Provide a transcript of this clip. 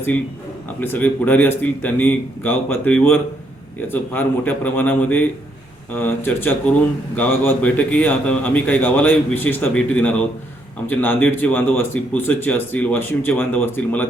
असतील, आपले सगळे पुढारी असतील, त्यांनी गाव पातळीवर याचं फार मोठ्या प्रमाणामध्ये चर्चा करून गावागावात बैठकी, आता आम्ही काही गावालाही विशेषतः भेटी देणार आहोत. आमचे नांदेडचे बांधव असतील, पुसदचे असतील, वाशिमचे बांधव असतील, मला.